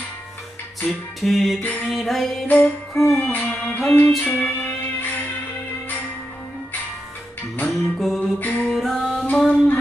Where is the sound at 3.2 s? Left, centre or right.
Left.